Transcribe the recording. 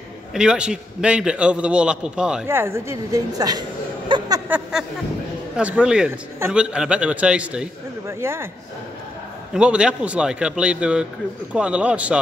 And you actually named it Over the Wall Apple Pie? Yeah, they did it, didn't they? That's brilliant. And I bet they were tasty. Yeah. And what were the apples like? I believe they were quite on the large side.